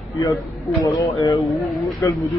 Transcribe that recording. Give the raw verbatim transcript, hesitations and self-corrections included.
Iyo u wado ee uu Galmudug.